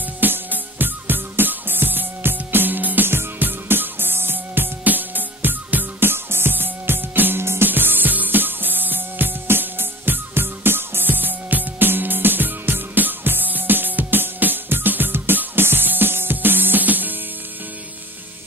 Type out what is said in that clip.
(no speech)